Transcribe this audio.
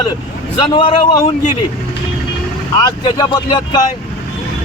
जनावरं वाहून गेली. आज त्याच्या बदल्यात काय?